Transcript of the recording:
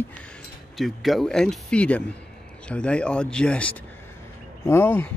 to go and feed them. So they are just, well,